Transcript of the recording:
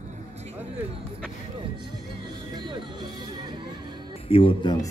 И вот дам.